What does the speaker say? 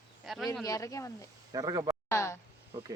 ఎర్రగే ఉంది. ఎర్రగా. ఓకే.